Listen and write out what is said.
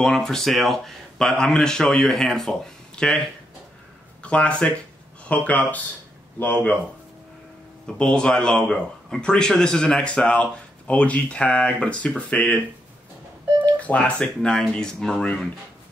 Going up for sale, but I'm gonna show you a handful, okay? Classic Hookups logo, the bullseye logo. I'm pretty sure this is an XL, OG tag, but it's super faded. Classic 90s maroon.